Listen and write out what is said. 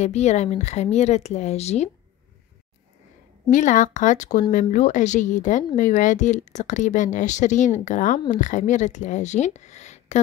كبيرة من خميرة العجين، ملعقة تكون مملوءة جيدا ما يعادل تقريبا 20 غرام من خميرة العجين.